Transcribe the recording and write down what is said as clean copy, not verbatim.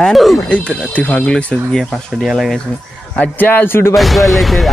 এই তুই পাগল হইছিস গিয়ে 500 টাকা লাগাইছিস। আচ্ছা ছোট ভাই কইলে।